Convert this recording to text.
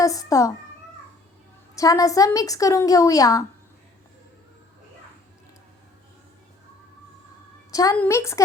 असतं. छान असं मिक्स करून घेऊया. छान मिक्स.